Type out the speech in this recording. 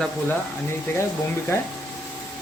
पुला आणि इथे काय बोंबी काय.